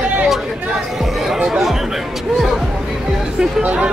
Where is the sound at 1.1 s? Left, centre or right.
Centre.